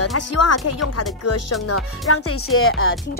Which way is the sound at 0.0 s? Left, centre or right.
Left.